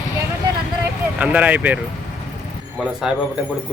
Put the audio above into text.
అందరూ అయిపోయారు. మన సాయిబాబా టెంపుల్.